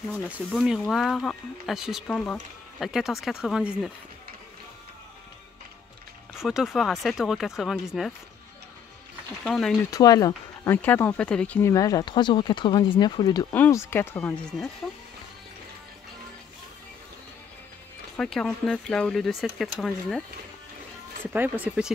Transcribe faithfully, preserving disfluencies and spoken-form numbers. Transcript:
Là, on a ce beau miroir à suspendre à quatorze quatre-vingt-dix-neuf. Photophore à sept euros quatre-vingt-dix-neuf. Donc là, on a une toile, un cadre en fait avec une image à trois euros quatre-vingt-dix-neuf au lieu de onze quatre-vingt-dix-neuf. trois quarante-neuf là au lieu de sept quatre-vingt-dix-neuf. C'est pareil pour ces petites.